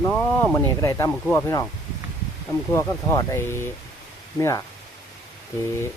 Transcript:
เนาะมื้อนี้ก็ได้ตำบักทั่วพี่น้อง ตำบักทั่วก็ทอดไอ้ เนื้อที่